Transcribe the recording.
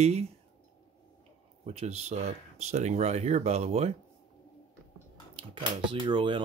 which is sitting right here, by the way. I'll kind of zero in